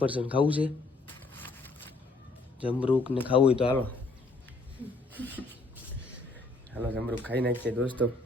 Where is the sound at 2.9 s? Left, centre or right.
Centre.